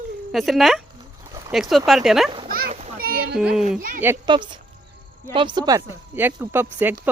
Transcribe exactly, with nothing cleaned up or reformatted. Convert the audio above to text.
ಹೆಸ್ರಿನ egg puff ಪಾರ್ಟಿಯನ? ಹ್ಞೂ, egg puffs puffs party, egg puffs, egg.